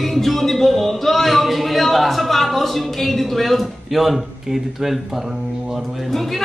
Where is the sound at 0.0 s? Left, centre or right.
Centre.